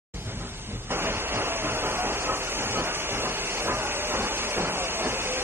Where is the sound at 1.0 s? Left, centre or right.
Right.